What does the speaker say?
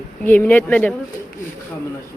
Yemin etmedim. İntikamına.